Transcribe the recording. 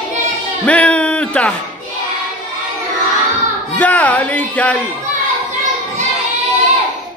من تحت ذلك.